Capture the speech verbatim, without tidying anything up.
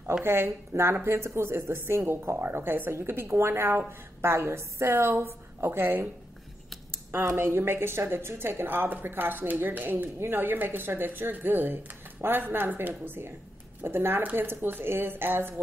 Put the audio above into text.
Okay, Nine of Pentacles is the single card. Okay, so you could be going out by yourself. Okay, um, and you're making sure that you're taking all the precaution and you're, and you know, you're making sure that you're good. Why is the Nine of Pentacles here? But the Nine of Pentacles is as well.